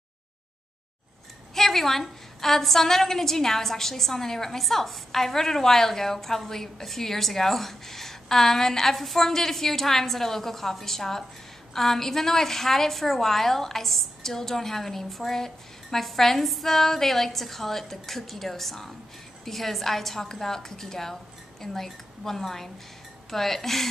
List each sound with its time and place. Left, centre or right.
1.5 s a woman's voice: centre